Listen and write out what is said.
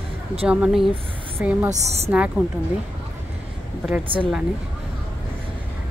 Germany famous snack ఉంటుంది బ్రెట్జెల్ అని.